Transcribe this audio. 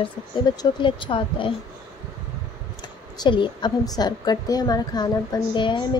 सकते हैं, बच्चों के लिए अच्छा होता है। चलिए अब हम सर्व करते हैं। हमारा खाना बन गया है। मैं।